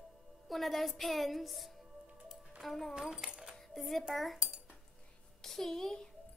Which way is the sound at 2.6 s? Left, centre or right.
Centre.